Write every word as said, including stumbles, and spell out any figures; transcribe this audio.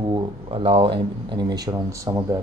allow animation on some of the.